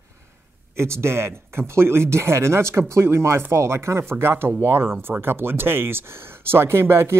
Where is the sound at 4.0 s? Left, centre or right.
Right.